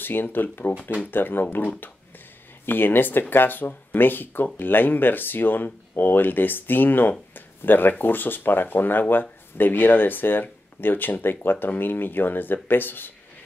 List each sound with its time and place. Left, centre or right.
0.0 s speech: left